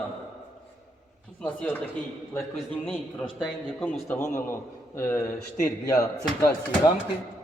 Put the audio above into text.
Тут у нас є отакий легкознімний кронштейн, в якому встановлено штир для центрації рамки.